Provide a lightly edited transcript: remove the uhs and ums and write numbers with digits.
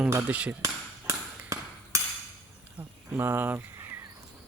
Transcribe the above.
বাংলাদেশের আপনার।